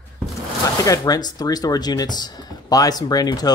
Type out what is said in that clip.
I think I'd rent 3 storage units, buy some brand new